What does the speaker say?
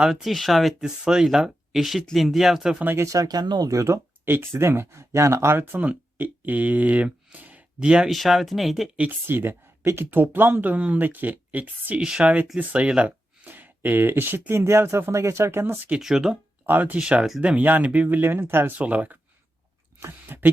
Artı işaretli sayılar eşitliğin diğer tarafına geçerken ne oluyordu? Eksi, değil mi? Yani artının diğer işareti neydi? Eksiydi. Peki toplam durumundaki eksi işaretli sayılar eşitliğin diğer tarafına geçerken nasıl geçiyordu? Artı işaretli, değil mi? Yani birbirlerinin tersi olarak. Peki.